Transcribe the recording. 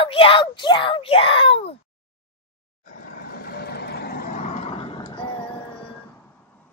Go, go, go!